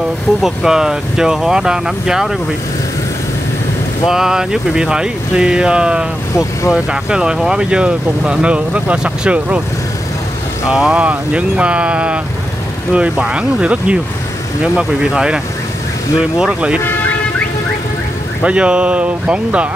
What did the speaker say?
Khu vực chợ hoa Đà Nam Giao đây quý vị. Và như quý vị thấy thì quật rồi các cái loài hoa bây giờ cũng đã nở rất là sặc sỡ rồi. Đó, nhưng mà người bán thì rất nhiều, nhưng mà quý vị thấy này, người mua rất là ít. Bây giờ bóng đã.